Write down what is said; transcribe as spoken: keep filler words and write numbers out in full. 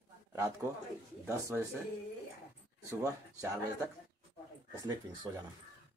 रात को दस बजे से सुबह चार बजे तक स्लीपिंग, सो जाना।